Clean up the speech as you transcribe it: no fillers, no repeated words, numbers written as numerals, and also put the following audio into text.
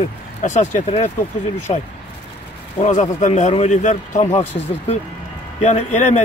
Əsas gətirərək 9 il 3 ay onu azadlıqdan məhrum ediblər. Tam haqsızlıqdır. Yəni elə.